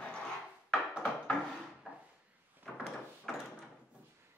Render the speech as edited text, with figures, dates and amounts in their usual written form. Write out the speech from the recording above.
(no speech)